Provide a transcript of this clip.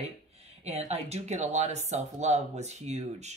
And I do get a lot of self-love was huge.